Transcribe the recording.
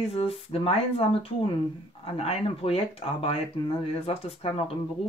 Dieses gemeinsame Tun, an einem Projekt arbeiten, ne? Wie gesagt, das kann auch im Beruf.